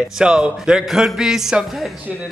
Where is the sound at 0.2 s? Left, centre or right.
Centre.